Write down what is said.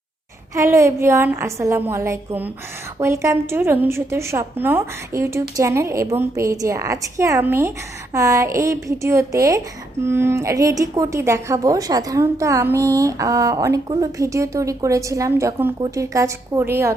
Hello everyone, আসসালামু আলাইকুম। Welcome to রঙিন সুতোর স্বপ্ন ইউটিউব চ্যানেল এবং পেজে। আজকে আমি এই ভিডিওতে রেডি কোটি দেখাবো। সাধারণত আমি অনেকগুলো ভিডিও তৈরি করেছিলাম যখন কোটির কাজ করি।